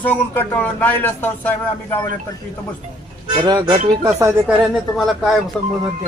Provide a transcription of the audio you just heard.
सांगून कंटाळलो नाही असता साहेब, आम्ही गावाला इथं बसलो. तर गट विकास अधिकाऱ्यांनी तुम्हाला काय संबोधन केलं?